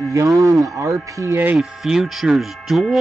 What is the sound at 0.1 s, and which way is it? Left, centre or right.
Speech, right.